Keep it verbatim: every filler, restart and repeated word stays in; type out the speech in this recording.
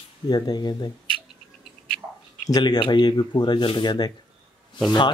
ये देख ये देख जल गया भाई, ये भी पूरा जल गया देख। पर मैं।